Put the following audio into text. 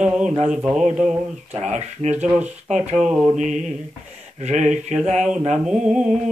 Nad wodą strasznie zrozpaczony, że się dał na